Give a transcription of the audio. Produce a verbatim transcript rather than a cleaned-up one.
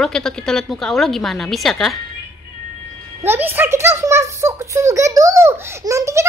Kita kita lihat muka Allah gimana? Bisa kah? Nggak bisa, kita harus masuk surga dulu. Nanti kita